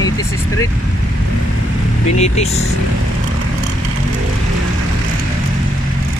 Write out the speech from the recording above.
Benitez Street. Benitez.